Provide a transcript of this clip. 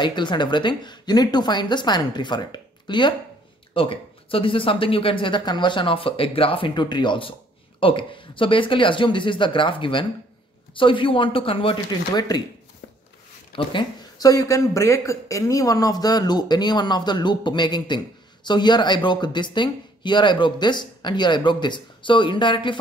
Cycles and everything, you need to find the spanning tree for it. Clear? Okay. So this is something you can say that conversion of a graph into tree also. Okay. So basically assume this is the graph given. So if you want to convert it into a tree, okay, so you can break any one of the loop making thing. So here I broke this thing, here I broke this, and here I broke this. So indirectly